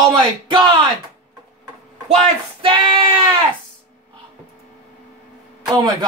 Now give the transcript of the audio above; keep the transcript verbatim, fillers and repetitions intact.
Oh my god! What's this? Oh my god.